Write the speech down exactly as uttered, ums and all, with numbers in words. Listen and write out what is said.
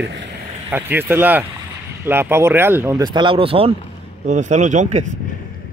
Aquí está la, la Pavo Real, donde está el abrozón, donde están los yonques.